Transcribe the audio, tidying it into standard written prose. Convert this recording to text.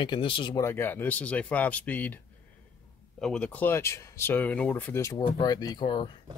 And this is what I got. Now, this is a 5-speed with a clutch. So in order for this to work right, the car